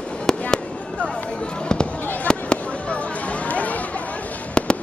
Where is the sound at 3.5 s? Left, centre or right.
Left.